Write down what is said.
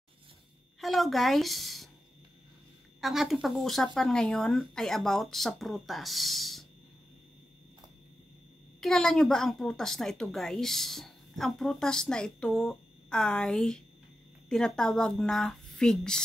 Hello guys! Ang ating pag-uusapan ngayon ay about sa prutas. Kilala nyo ba ang prutas na ito, guys? Ang prutas na ito ay tinatawag na figs.